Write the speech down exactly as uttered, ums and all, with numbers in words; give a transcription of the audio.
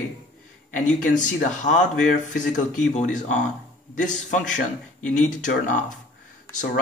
And you can see the hardware physical keyboard is on. This function you need to turn off. So